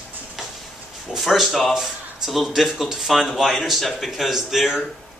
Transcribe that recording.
Well, first off, it's a little difficult to find the y-intercept because there